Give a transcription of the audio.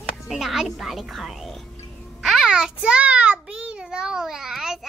A lot of body car. Ah, stop being alone.